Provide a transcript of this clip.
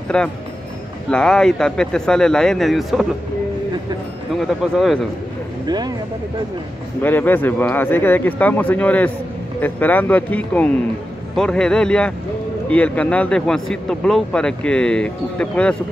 Letra, la A y tal vez te sale la N de un solo. ¿Nunca te ha pasado eso? Bien, varias veces. Varias veces, va. Así que aquí estamos, señores, esperando aquí con Jorge Delia y el canal de Juancito Blow para que usted pueda suscribirse.